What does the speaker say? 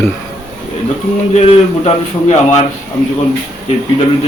দক্ষিণগঞ্জের ভোটারের সঙ্গে আমি যখন পিডব্লিউডিতে।